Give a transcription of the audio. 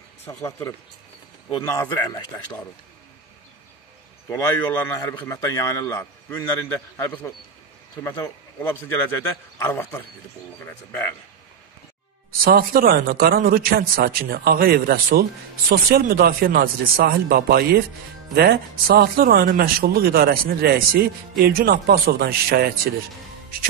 Saxlatdırıb o nazir əməkdaşları. Dolayı yollarla hərbi xidmətdən yayınırlar. Bu günlər indi hərbi xidmətə ola bilsin gələcəkdə arvadlar gedib qulluq eləyəcək. Bəli. Saatlı rayonu Qaranuru kənd sakini Ağayev Rəsul, Sosial Müdafiə naziri Sahil Babayev və Saatlı rayonu Məşğulluq İdarəsinin rəisi Elgün Abbasovdan şikayətçidir.